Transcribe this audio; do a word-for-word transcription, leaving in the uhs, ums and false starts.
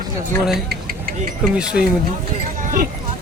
जोड आहे कमी सोयीमध्ये.